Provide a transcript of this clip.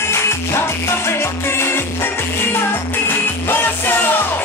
Vai al cielo!